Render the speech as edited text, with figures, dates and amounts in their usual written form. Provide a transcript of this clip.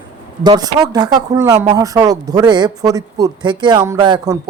দর্শক, ঢাকা খুলনা মহাসড়ক ধরে ফরিদপুর থেকে আমরা এখন